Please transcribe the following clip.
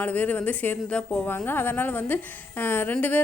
பேர் வந்து சேர்ந்து தான் போவாங்க. அதனால் வந்து 2 பேர்.